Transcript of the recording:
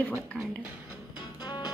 Live with, kind of.